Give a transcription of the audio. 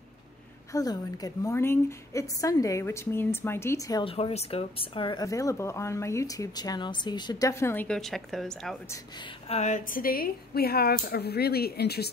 Hello and good morning. It's Sunday, which means my detailed horoscopes are available on my YouTube channel, so you should definitely go check those out. Today we have a really interesting